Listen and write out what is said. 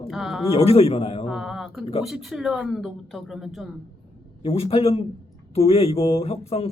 여기서 일어나요. 아, 근데 그러니까 57년도부터 그러면 좀 58년도에 이거 협상.